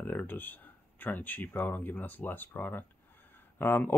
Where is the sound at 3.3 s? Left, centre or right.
Left.